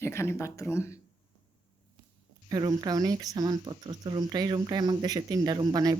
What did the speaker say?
এখানে বাথরুম, রুমটা অনেক সামানপত্র। তো এই রুমটাই আমার দেশে তিনটা রুম বানাই।